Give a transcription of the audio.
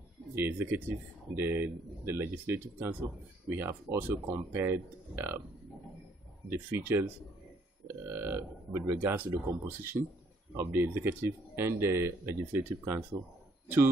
The executive, the legislative council. We have also compared the features with regards to the composition of the executive and the legislative council to